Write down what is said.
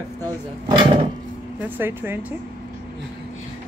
5,000. Let's say 20.